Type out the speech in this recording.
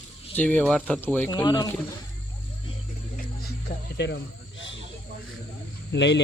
જે વ્યવહાર થતો હોય કરી નાખીએ. લઈ લે.